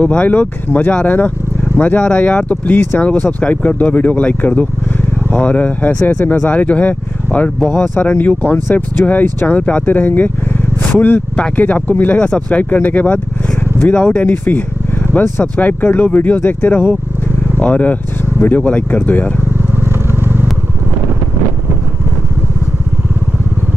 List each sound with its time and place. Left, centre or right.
0.0 s speech: centre
19.7 s vehicle: right